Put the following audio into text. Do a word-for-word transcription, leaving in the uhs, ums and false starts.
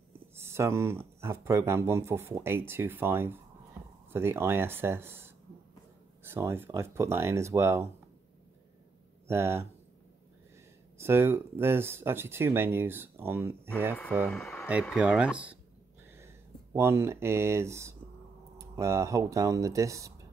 Some have programmed one four four eight two five for the I S S, so I've, I've put that in as well there. So there's actually two menus on here for A P R S. One is, uh, hold down the disp.